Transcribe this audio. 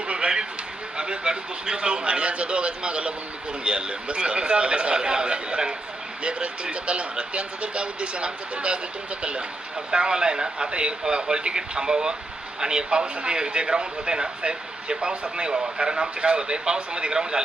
गाडीत आम्ही गाडीत बसून आणि यांच्या दोघांच मागं लागून मी करून घ्यायला बस का? चालतंय. लेकराचं तुमचं कल्याण होणार. त्यांचं तर काय उद्देश आहे आणि आमचं तर काय उद्देश, तुमचं कल्याण होणार. फक्त आम्हाला आहे ना आता हे हॉल तिकीट थांबावं आणि हे पावसात हे जे ग्राउंड होते ना साहेब, हे पावसात नाही व्हावं, कारण आमचे काय होतंय, पावसामध्ये ग्राउंड झाले.